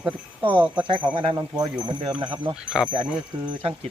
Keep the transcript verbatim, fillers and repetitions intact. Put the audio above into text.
ก็ก็ก็ใช้ของอนันต์ออนทัวร์อยู่เหมือนเดิมนะครับเนาะ ครับ แต่อันนี้คือช่างกิจ